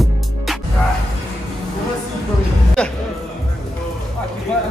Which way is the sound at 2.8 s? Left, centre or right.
Centre.